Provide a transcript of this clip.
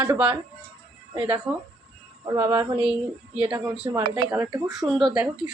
বার এই দেখো, ওর বাবা এখন এই ইয়েটা করছে মালটা। এই কালারটা খুব সুন্দর, দেখো কি।